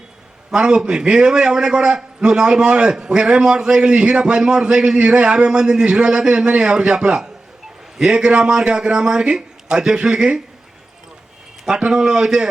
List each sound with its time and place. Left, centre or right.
0.5 s a man's voice: centre
11.8 s a man's voice: centre